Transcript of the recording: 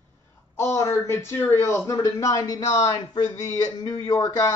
Honored Materials, number to 99 for the New York Islanders.